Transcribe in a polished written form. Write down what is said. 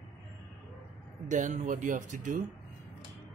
Then what you have to do,